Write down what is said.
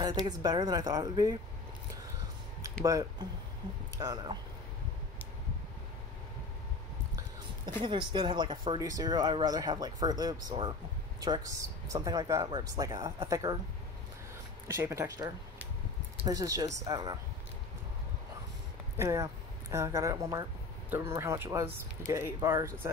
I think it's better than I thought it would be, but I don't know. I think if they're gonna have like a fruity cereal, I'd rather have like Froot Loops or Trix, something like that, where it's like a thicker shape and texture. This is just, I don't know. Yeah, I got it at Walmart. Don't remember how much it was. You get 8 bars, it said.